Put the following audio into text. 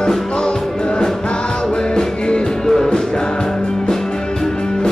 On the highway in the sky.